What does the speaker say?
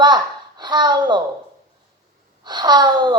ว่า hello hello.